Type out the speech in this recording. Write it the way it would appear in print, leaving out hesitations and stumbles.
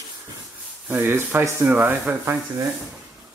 There he is, pasting away, painting it.